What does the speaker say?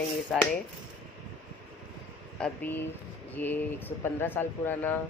ये सारे। अभी ये 115 साल पुराना।